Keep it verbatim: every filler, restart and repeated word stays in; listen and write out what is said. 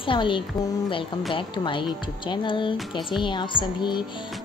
अस्सलाम वालेकुम, welcome back to my YouTube channel. कैसे हैं आप सभी?